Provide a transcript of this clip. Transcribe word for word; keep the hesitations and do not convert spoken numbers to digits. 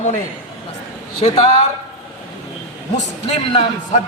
নেই। সে তার মুসলিম নাম।